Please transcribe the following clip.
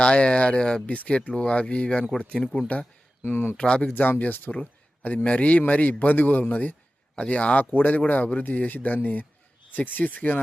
చాయ్, బిస్కెట్లు అవి ఇవి అని కూడా తినుకుంటా ట్రాఫిక్ జామ్ చేస్తుర్రు. అది మరీ మరీ ఇబ్బందిగా ఉన్నది. అది ఆ కూడలి కూడా అభివృద్ధి చేసి దాన్ని 6 6.